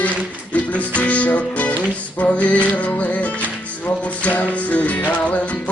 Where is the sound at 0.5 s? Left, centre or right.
Left.